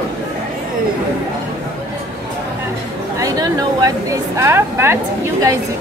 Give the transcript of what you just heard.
I don't know what these are, but you guys, you